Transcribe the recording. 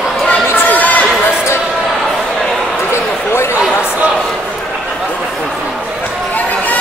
Dimitri, are you wrestling? Are you getting avoid or are you wrestling?